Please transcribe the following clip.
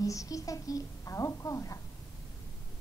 錦崎青航路。